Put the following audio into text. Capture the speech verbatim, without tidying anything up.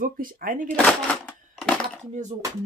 Wirklich einige davon. Ich habe die mir so